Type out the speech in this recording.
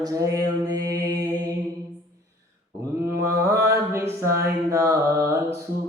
ஜெயமே, உம் மார்பில் சாய்ந்தால்.